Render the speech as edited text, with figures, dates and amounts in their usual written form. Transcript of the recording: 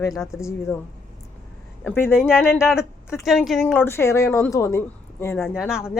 വല്ലാത്തൊരു ജീവിതവും. അപ്പോൾ ഇത് ഞാൻ എന്റെ അടുത്തൊക്കെ എനിക്ക് നിങ്ങളോട് ഷെയർ ചെയ്യണമെന്ന് തോന്നി. ഞാൻ അറിഞ്ഞ.